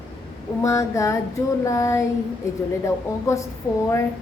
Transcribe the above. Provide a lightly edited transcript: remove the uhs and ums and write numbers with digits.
Umaga, July daw, August 4.